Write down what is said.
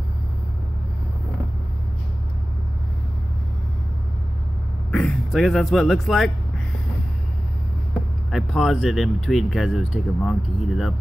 So I guess that's what it looks like. I paused it in between because it was taking long to heat it up.